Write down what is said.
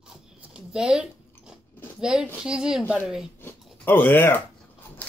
Very, very cheesy and buttery. Oh yeah.